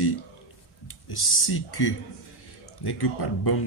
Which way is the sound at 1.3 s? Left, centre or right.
Left.